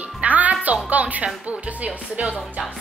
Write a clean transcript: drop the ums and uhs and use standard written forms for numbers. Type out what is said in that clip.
然后它总共全部就是有16种角色。